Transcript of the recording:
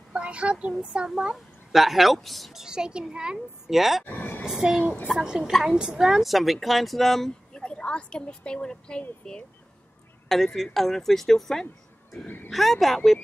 By hugging someone. That helps. Shaking hands. Yeah. Saying something kind to them. Something kind to them. You could ask them if they want to play with you. And if we're still friends. How about we